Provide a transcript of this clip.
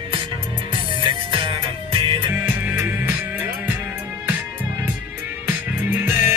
Next time I'm feeling.